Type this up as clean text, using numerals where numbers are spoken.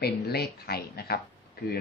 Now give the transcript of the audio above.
เป็นเลขไทยนะครับ คือ